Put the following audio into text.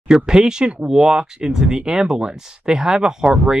Your patient walks into the ambulance. They have a heart rate